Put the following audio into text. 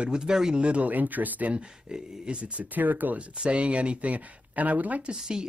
With very little interest in, is it satirical, is it saying anything? And I would like to see